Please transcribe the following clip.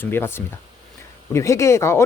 준비해봤습니다. 우리 회계가.